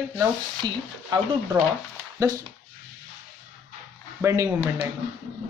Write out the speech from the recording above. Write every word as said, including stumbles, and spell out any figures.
Now see how to draw this bending moment diagram.